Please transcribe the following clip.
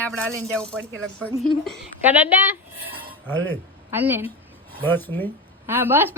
આપણે હાલીને જવું પડશે લગભગ. કા દાદા? હાલે. હાલીને. બસ નહીં. હા, બસ.